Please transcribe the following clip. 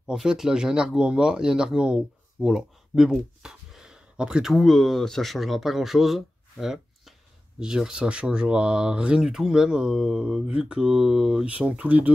En fait, là, j'ai un ergot en bas et un ergot en haut. Voilà. Mais bon, après tout, ça changera pas grand-chose. Hein. Je veux dire, ça changera rien du tout, même, vu qu'ils sont tous les deux.